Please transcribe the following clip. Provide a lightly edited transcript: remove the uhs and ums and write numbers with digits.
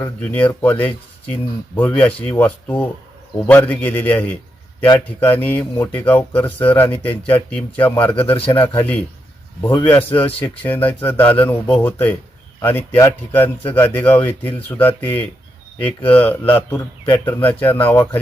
Junior कॉलेजची भव्य अशी वास्तू उभारली गेलेली आहे. त्या ठिकाणी मोटेगावकर सर आणि त्यांच्या टीमच्या मार्गदर्शनाखाली भव्य असं शिक्षणाचं दालन उभं होतं आहे आणि त्या ठिकाणचं गादेगाव येथील सुद्धा ते एक लातूर पॅटर्नाच्या नावाखाली.